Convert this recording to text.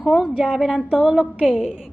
Haul, ya verán todo lo que